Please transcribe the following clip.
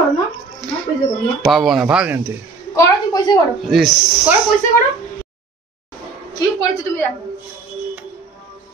পাবো না, ভাগ এনতে। করো তুমি, পয়সা করো। ইস, করো, পয়সা করো। কি করেছো তুমি দেখো।